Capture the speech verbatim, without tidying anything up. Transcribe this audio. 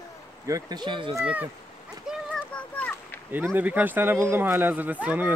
Göktaşı arayacağız bakın. Elimde birkaç tane buldum halihazırda, size onu.